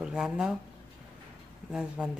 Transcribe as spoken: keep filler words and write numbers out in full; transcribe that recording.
Colgando las banderas.